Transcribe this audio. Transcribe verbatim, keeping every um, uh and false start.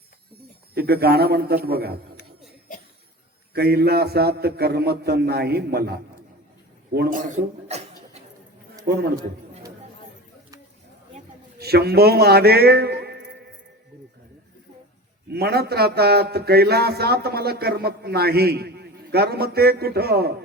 एक गाणं म्हणतात बघा, कैलासात करमत नाही मला. कोण म्हणतो? कोण म्हणतो? शंभो महादेव म्हणत राहतात, कैलासात मला करमत नाही. करमते कुठं?